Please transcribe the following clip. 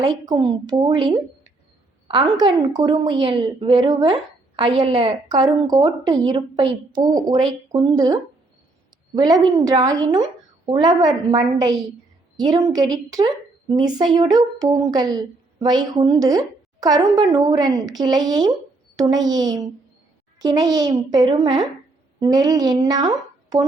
அலைக்கும் பூளின் அங்கண் குறுமுயல் வெருவ அயல கருங்கோட்டு இருப்பைப் பூ உறைக்குந்து விழவின் றாயினும் உழவர் மண்டை இருங்கெடிற்று மிசையொடு பூங்கல் வைகுந்து கரும்ப னூரன் கிளையேம் துணையேம் கிணையேம் பெரும நெல் என்னாம்.